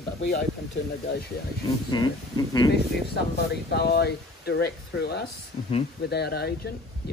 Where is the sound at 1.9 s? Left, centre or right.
Centre.